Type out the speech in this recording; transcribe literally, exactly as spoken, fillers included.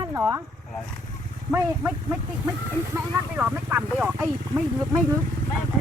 นั่นเหรอ อะไร ไม่ไม่ไม่ติไม่ไม่ไม่นั่นไปหรอไม่ต่ำไปหรอไอ้ไม่ลึกไม่ลึก ไม่